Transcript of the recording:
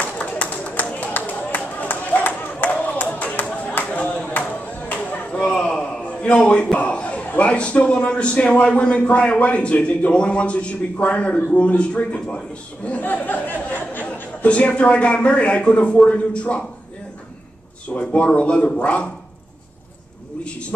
You know, I still don't understand why women cry at weddings. I think the only ones that should be crying are the groom and his drinking buddies. Yeah. Because after I got married, I couldn't afford a new truck. Yeah. So I bought her a leather bra. At least she